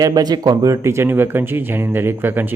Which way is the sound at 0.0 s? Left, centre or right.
Right.